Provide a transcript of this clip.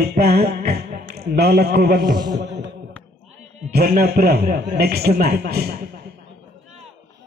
Bank 4-1. Jannapura next match.